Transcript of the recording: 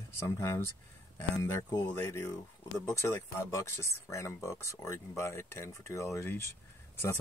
sometimes, and they're cool. They do the books are like $5, just random books, or you can buy 10 for $2 each. So that's